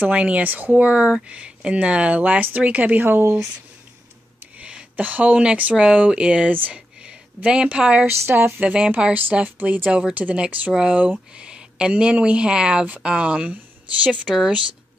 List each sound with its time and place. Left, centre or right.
0.0 s speech: right
4.6 s speech: centre
6.7 s a sound: centre
7.4 s speech: centre
8.3 s speech: right
8.5 s speech: right
14.3 s speech: centre